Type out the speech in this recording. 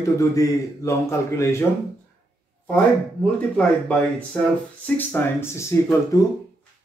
To do the long calculation. 5 multiplied by itself 6 times is equal to